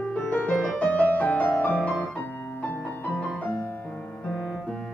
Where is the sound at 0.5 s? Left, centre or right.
Centre.